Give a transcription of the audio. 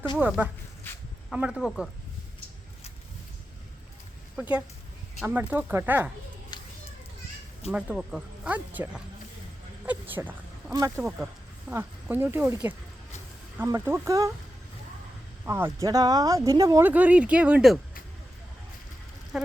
പോവാ, ബാ, അമ്മടുത്ത് പോക്കോ. പൊയ്ക്കോ, അമ്മടുത്ത് പൊക്കോട്ടാ, അമ്മടുത്ത് പൊക്കോ. അച്ചടാ അച്ചടാ, അമ്മടുത്ത് പൊക്കോ. ആ കുഞ്ഞുട്ടി ഓടിക്ക, അമ്മടുത്ത് പൊക്കോ. അയ്യടാ, ഇതിന്റെ മോള് കയറി ഇരിക്കേ വീണ്ടും.